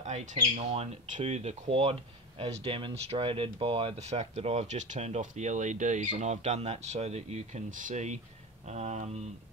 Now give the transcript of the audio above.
AT9 to the quad, as demonstrated by the fact that I've just turned off the LEDs, and I've done that so that you can see.